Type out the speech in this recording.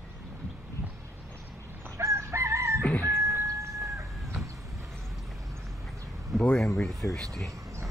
Boy, I'm really thirsty.